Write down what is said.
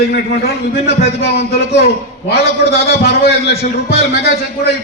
వాళ్ళు విభిన్న ప్రతిభావంతులకు వాళ్ళకు కూడా దాదాపు 65 లక్షల రూపాయల మెగా చెక్ కూడా.